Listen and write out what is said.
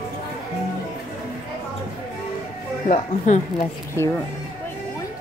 Look, that's cute.